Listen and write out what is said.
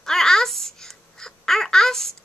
Are us.